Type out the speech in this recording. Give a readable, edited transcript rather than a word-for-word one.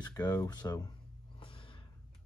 Go. So.